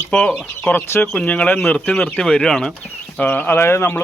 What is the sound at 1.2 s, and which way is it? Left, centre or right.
Speech, left.